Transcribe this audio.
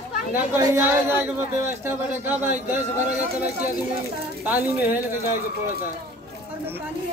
ना कहीं आए जाए के व्यवस्था बड़े का भाई, गैस भरा जाता है कि आदमी पानी में हेल के जाए के पड़ता है।